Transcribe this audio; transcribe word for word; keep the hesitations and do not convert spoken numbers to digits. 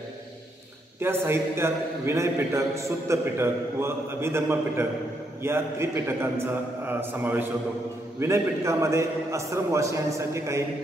त्या साहित्यात विनयपिटक, सुत्तपिटक व अभिधम्मपिटक या त्रिपिटकांचा समावेश होतो. विनयपिटकामध्ये आश्रमवासियांसाठी काही.